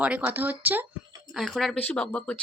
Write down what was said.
পরে কথা হচ্ছে, এখন আর বেশি বকবক করছি।